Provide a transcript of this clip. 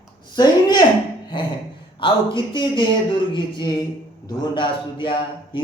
सैन्य. अहो, किती देह दुर्गीचे धोंड असू द्या.